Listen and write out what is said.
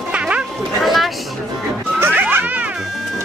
咋了？他拉屎。